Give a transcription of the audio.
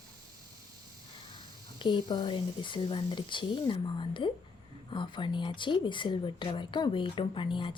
Okay, இப்போ 2 whistle வந்துடுச்சு. நம்ம வந்து ஆஃப் பண்ணியாச்சு. விசில் விட்டுற வரைக்கும் வெயிட்டும் பண்ணியாச்சு.